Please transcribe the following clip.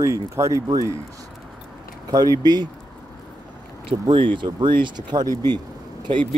And Cardibreeze. Cardi B to Breeze, or Breeze to Cardi B. KB.